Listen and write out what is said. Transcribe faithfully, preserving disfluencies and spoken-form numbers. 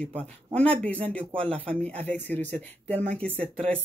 On a besoin de quoi, la famille, avec ces recettes? Tellement que c'est très.